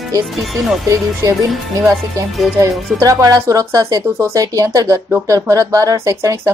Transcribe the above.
એસપીસીનો ત્રિદિવસીય બિન નિવાસી કેમ્પ યોજાયો. સુત્રાપાડા સુરક્ષા સેતુ સોસાયટી અંતર્ગત ડોક્ટર ભરત બારડ શૈક્ષણિક.